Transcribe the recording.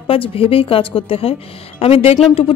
পাঁচ ভেবেই কাজ করতে হয়। আমি দেখলাম টুপু।